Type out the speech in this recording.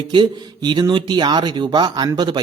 206 രൂപ 50.